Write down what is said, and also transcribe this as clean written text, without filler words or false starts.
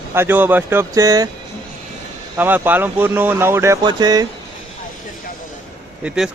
આ જુઓ, bus stop છે. અમારા પાલનપુરનું નવું ડેપો છે, હિતેશ.